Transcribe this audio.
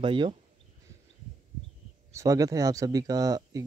भाइयों, स्वागत है आप सभी का एक।